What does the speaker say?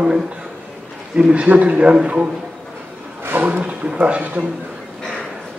Initiated land reform, abolished Pitta system.